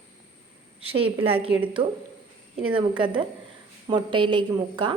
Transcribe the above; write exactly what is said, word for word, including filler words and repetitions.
ഷേപ്പിലാക്കിയെടുത്തു. ഇനി നമുക്കത് മുട്ടയിലേക്ക് മുക്കാം.